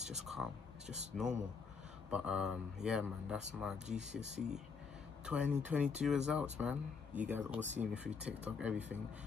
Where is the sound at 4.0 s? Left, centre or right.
Right.